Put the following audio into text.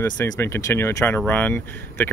This thing's been continually trying to run. The